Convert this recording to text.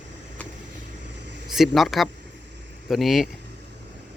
10 น็อตครับ ตัวนี้